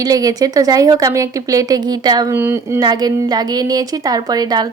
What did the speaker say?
লেগেছে। তো যাই হোক, আমি একটি প্লেটে ঘিটা আগে লাগিয়ে নিয়েছি, তারপরে ডাল।